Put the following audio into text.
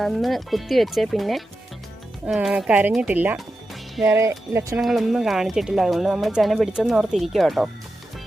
അന്ന് കുത്തി വെച്ചേ പിന്നെ കരഞ്ഞിട്ടില്ല, വേറെ ലക്ഷണങ്ങളൊന്നും കാണിച്ചിട്ടില്ല. അതുകൊണ്ട് നമ്മൾ ചെന പിടിച്ചെന്ന് ഓർത്തിരിക്കുക കേട്ടോ.